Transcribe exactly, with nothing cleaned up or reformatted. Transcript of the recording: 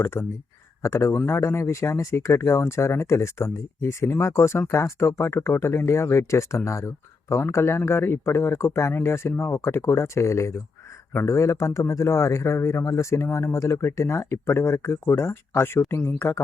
కొడుతుంది. అతడు ఉన్నాడనే విషయాన్ని సీక్రెట్గా ఉంచారని తెలుస్తుంది. ఈ సినిమా కోసం ఫ్యాన్స్తో పాటు total India wait చేస్తున్నారు. పవన్ కళ్యాణ్ గారు ఇప్పటి వరకు pan India cinema ఒక్కటి కూడా చేయలేదు. రెండు వేల పంతొమ్మిదిలో హరిహర వీరమల్లు సినిమాను మొదలుపెట్టినా ఇప్పటి వరకు కూడా ఆ షూటింగ్ ఇంకా.